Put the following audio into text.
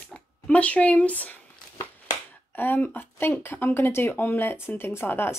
Mushrooms. I think I'm going to do omelettes and things like that.